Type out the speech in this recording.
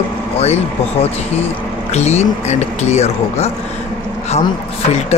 Oil बहुत ही clean and clear होगा। हम फिल्टर।